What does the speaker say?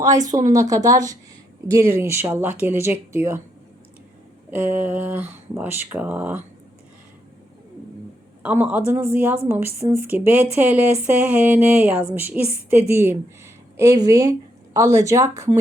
Ay sonuna kadar gelir inşallah, gelecek diyor. Başka. Ama adınızı yazmamışsınız ki. BTLSHN yazmış. İstediğim evi alacak mı?